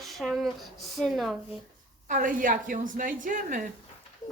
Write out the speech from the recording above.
Naszemu synowi. Ale jak ją znajdziemy?